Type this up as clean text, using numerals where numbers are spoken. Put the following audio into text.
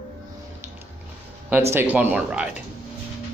Let's take one more ride.